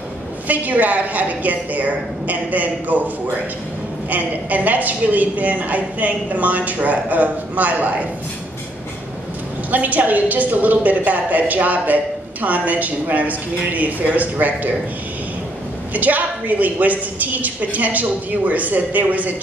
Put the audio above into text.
Figure out how to get there and then go for it. And that's really been, I think, the mantra of my life. Let me tell you just a little bit about that job that Tom mentioned when I was Community Affairs Director. The job really was to teach potential viewers that there was a